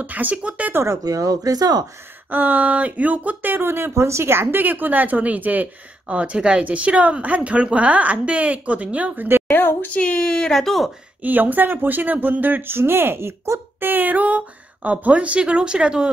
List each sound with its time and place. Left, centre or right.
0.0 s speech: right
2.2 s a woman's voice: right
9.5 s a woman's voice: left
9.8 s speech: left; by 10.9 s centre
11.2 s speech: right
12.6 s a woman's voice: right; by 16.1 s centre